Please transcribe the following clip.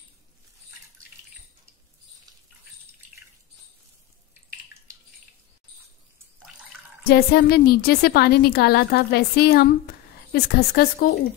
जैसे हमने नीचे से पानी निकाला था वैसे ही हम इस खसखस को।